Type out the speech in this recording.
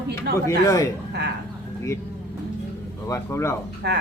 ผิดเนาะ บ่ผิดเลย ค่ะ ผิดประวัติของเรา ค่ะ